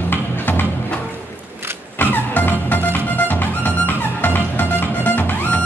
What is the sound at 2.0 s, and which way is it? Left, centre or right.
Music, left.